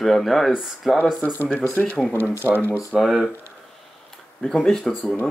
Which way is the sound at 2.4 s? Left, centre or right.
Left.